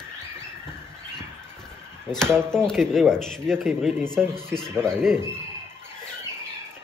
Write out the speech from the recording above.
والسالطون كيبغي واحد شوية، كيبغي الإنسان خصو يصبر عليه.